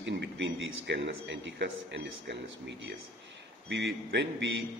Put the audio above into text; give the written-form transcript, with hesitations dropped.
In between the scalenus anticus and scalenus medius. When we